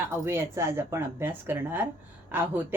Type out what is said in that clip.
अव्ययाचा आज आपण अभ्यास करणार आहोत.